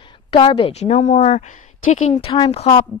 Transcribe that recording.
Garbage. No more ticking time clock